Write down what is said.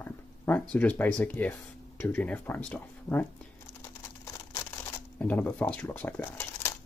Right? So just basic f, 2g and f prime stuff, right? And done a bit faster, it looks like that.